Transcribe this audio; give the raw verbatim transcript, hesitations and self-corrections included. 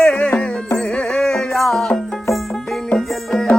দিন গেলে।